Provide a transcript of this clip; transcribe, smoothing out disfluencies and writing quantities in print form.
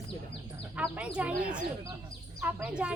આપણે જાણીએ છીએ. આપણે.